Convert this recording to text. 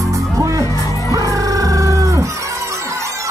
Goeie.